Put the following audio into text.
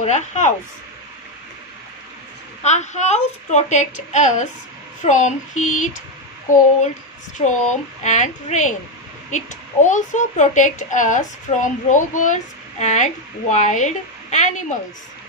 A house. A house protects us from heat, cold, storm and rain. It also protects us from robbers and wild animals.